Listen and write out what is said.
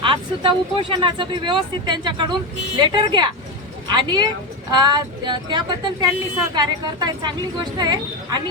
आज सुद्धा उपोषणाचं बी व्यवस्थित त्यांच्याकडून लेटर घ्या आणि त्याबद्दल त्यांनी सहकार्य करताय, चांगली गोष्ट आहे. आणि.